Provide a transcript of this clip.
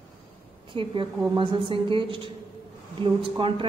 Keep your core muscles engaged, glutes contract.